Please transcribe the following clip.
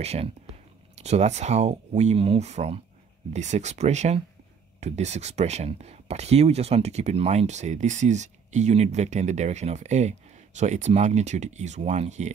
So that's how we move from this expression to this expression. But here we just want to keep in mind to say this is a unit vector in the direction of A, so its magnitude is 1 here.